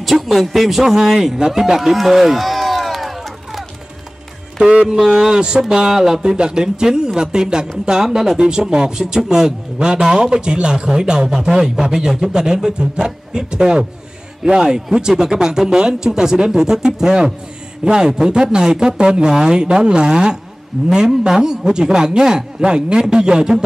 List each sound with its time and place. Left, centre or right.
0.0 s a man's voice: centre
1.0 s a sound: centre
5.1 s a man's voice: centre